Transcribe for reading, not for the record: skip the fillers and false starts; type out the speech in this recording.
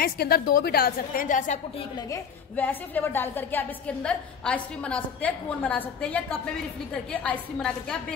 इसके अंदर दो भी डाल सकते हैं, जैसे आपको ठीक लगे वैसे फ्लेवर डाल करके आप इसके अंदर आइसक्रीम बना सकते हैं, कोन बना सकते हैं, या कप में भी रिफिल करके आइसक्रीम बना करके आप।